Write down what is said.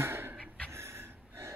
(no speech)